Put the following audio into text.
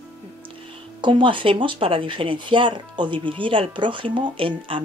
¿Cómo hacemos para diferenciar o dividir al prójimo en